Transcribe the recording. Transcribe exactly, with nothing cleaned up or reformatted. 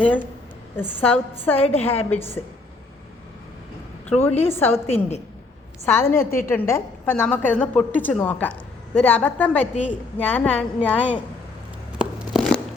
South Side Habits, truly South Indian സാധനം എത്തിയിട്ടുണ്ട്. അപ്പം നമുക്കിതൊന്ന് പൊട്ടിച്ച് നോക്കാം. ഇതൊരു അബദ്ധം പറ്റി. ഞാൻ ഞാൻ.